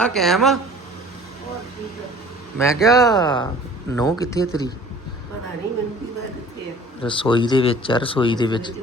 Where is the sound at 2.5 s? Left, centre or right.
Centre.